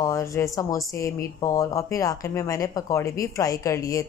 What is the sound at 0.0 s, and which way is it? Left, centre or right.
Speech, centre.